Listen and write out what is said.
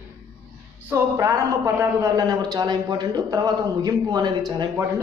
So ప్రారంభ పతాకదారులు అనేవారు చాలా ఇంపార్టెంట్, తర్వాత ముగింపు అనేది చాలా ఇంపార్టెంట్.